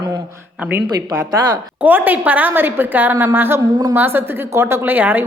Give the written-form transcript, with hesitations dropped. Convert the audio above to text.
அப்படின்னு போய் பார்த்தா, கோட்டை பராமரிப்பு காரணமாக 3 மாதத்துக்கு கோட்டைக்குள்ளே யாரையும்